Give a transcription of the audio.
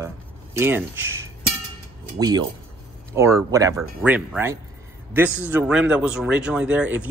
Inch wheel or whatever, rim, right? This is the rim that was originally there. If